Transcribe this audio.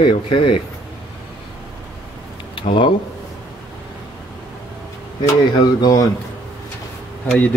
Okay. Hello? Hey, how's it going? How you